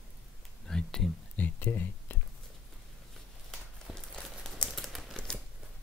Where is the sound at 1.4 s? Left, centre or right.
Left.